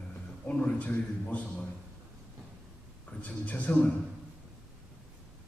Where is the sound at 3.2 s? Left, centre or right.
Left.